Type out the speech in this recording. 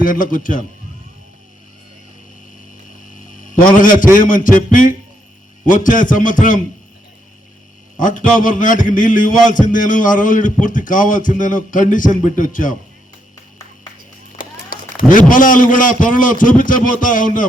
గంటలకు వచ్చాను. త్వరగా చేయమని చెప్పి వచ్చే సంవత్సరం అక్టోబర్ నాటికి నీళ్లు ఇవ్వాల్సిందేను, ఆ రోజు పూర్తి కావాల్సిందేనో కండిషన్ పెట్టి వచ్చాం. విఫలాలు కూడా త్వరలో చూపించబోతా ఉన్నాం.